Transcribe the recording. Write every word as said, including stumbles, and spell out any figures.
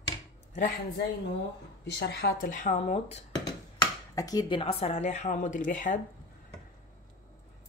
رح نزينه بشرحات الحامض، أكيد بينعصر عليه حامض اللي بيحب.